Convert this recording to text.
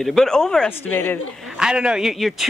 But overestimated, I don't know, you're too.